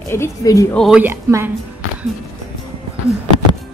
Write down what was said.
Edit video dạ mà.